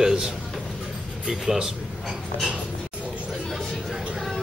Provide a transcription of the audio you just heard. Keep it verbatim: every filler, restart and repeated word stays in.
Is B plus.